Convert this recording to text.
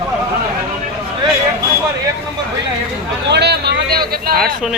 એક નંબર, એક નંબર. 800.